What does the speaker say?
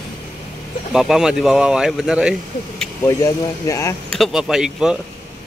Bapak mah dibawa wae bener euy. Bojan mah nya ah ke Bapak Iqbal.